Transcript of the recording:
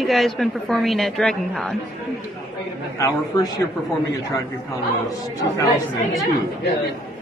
You guys been performing at DragonCon? Our first year performing at DragonCon was 2002.